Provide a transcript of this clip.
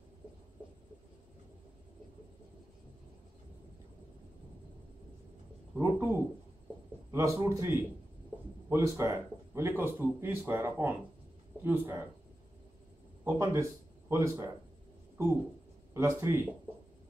Root 2 plus root 3 whole square will equals to p square upon q square. Open this whole square. 2 plus 3.